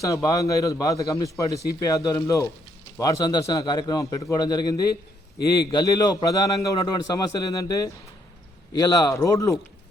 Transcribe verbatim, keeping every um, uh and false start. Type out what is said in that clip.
భాగంగా ఈరోజు భారత communist party CPI ఆధ్వర్యంలో వార్డు సందర్శన కార్యక్రమం పెట్టుకోవడం జరిగింది. ఈ గల్లీలో ప్రధానంగా ఉన్నటువంటి సమస్యలు ఏంటంటే, ఇలా రోడ్లు.